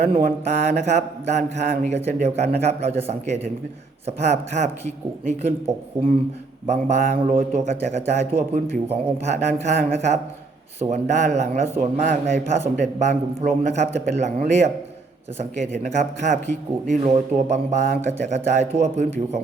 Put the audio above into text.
นวลตานะครับ ด้านข้างนี้ก็เช่นเดียวกันนะครับ เราจะสังเกตเห็นสภาพคราบขี้กุนี่ขึ้นปกคลุมบางๆโรยตัวกระจายกระจายทั่วพื้นผิวขององค์พระด้านข้างนะครับ ส่วนด้านหลังและส่วนมากในพระสมเด็จบางขุนพรหมนะครับ จะเป็นหลังเรียบ จะสังเกตเห็นนะครับคราบขี้กุนี่โรยตัวบางๆ กระจายกระจายทั่วพื้นผิวของ